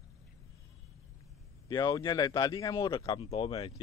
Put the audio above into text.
了，你來打理𠊎無得感到咩？